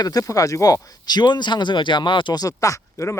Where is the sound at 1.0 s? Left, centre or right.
Left.